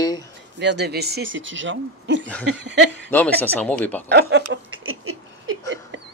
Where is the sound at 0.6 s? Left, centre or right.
Right.